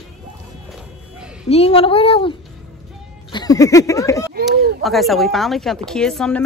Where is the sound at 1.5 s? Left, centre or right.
Centre.